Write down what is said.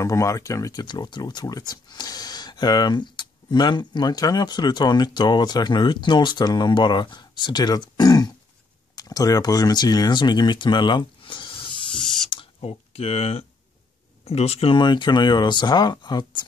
På marken, vilket låter otroligt. Men man kan ju absolut ha nytta av att räkna ut nollställen om bara ser till att ta reda på symmetrilinjen som ligger mitt emellan. Och då skulle man ju kunna göra så här att